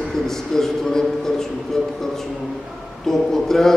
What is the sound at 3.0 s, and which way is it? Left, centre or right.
Speech, centre.